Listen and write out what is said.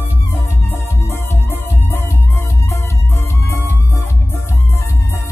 (no speech)